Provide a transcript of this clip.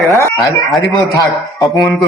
হ্যাঁ? আরে বউ থাক, অপমান।